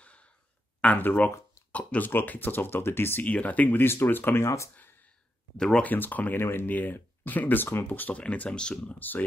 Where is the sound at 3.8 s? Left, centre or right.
Left.